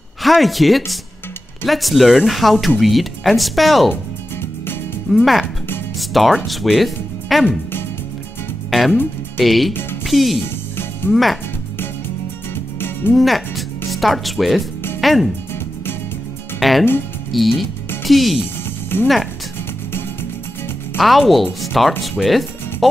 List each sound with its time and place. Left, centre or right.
0.2 s speech: centre
3.9 s music: left
5.1 s speech: centre
8.6 s music: centre
9.4 s speech: centre
13.1 s speech: centre
16.5 s speech: centre
18.9 s speech: left
21.0 s speech: centre